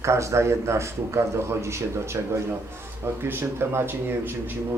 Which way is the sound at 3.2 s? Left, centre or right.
Right.